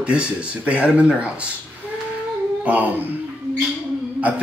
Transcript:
This is, if they had them in their house. I